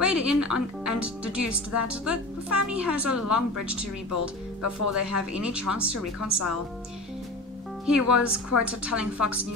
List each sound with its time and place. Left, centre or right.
0.0 s a woman's voice: centre
4.1 s speech: right
5.3 s a woman's voice: centre
6.2 s speech: right
7.8 s a woman's voice: centre